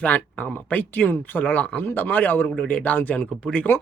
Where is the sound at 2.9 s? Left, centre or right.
Left.